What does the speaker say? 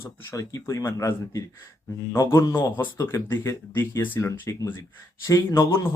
সালে কি পরিমাণ রাজনীতির নগণ্য হস্তক্ষেপ দেখিয়েছিলেন শেখ মুজিব। সেই নগণ্য।